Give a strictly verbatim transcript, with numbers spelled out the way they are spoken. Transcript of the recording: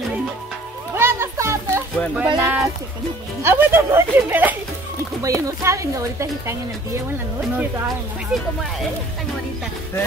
Buenas tardes. Buenas. Buenas. Ah, buenas noches, ¿verdad? Y como ellos no saben ahorita si están en el día o en la noche. No saben. Pues sí, como están ahorita.